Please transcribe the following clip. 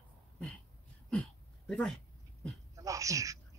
Pray.